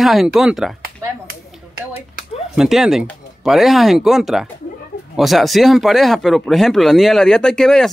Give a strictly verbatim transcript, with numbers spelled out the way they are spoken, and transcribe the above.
En contra. ¿Me entienden? Parejas en contra. O sea, sí es en pareja, pero por ejemplo, la niña de la dieta hay que ver.